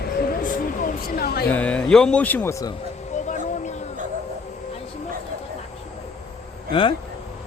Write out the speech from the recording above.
그런 수도 없이 나와요. 예, 요 뭐 심었어? 뽑아놓으면 안 심었어도 다 키워요. 예?